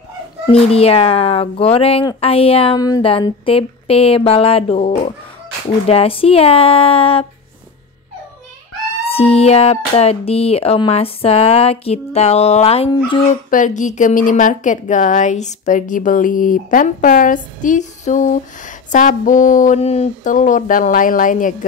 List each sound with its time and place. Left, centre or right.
0.5 s speech: left
9.0 s a woman's voice: left